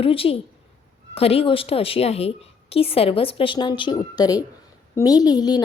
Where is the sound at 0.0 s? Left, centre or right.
Left.